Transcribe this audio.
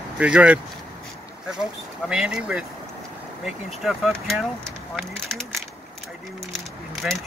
Okay, go ahead. Hi folks, I'm Andy with Making Stuff Up channel on YouTube. I do inventions.